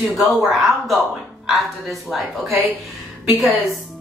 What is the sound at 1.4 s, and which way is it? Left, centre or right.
Speech, centre.